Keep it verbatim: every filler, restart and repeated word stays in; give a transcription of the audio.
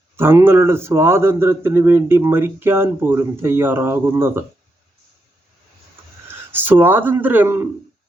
തങ്ങളുടെ സ്വാതന്ത്ര്യത്തിന് വേണ്ടി മരിക്കാൻ പോലും തയ്യാറാകുന്നത്. സ്വാതന്ത്ര്യം.